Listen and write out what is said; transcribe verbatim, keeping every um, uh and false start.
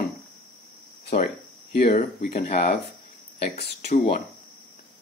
Sorry, here we can have x two one.